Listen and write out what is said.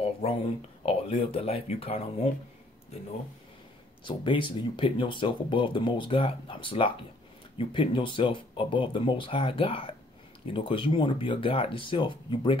Or wrong, or live the life you kind of want, you know. So basically, you pitting yourself above the most God. I'm Salakia. You pitting yourself above the most high God, you know, because you want to be a God yourself. You break.